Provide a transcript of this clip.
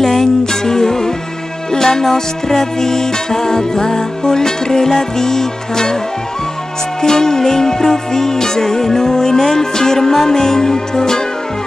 Silenzio, la nostra vita va oltre la vita, stelle improvvise noi nel firmamento.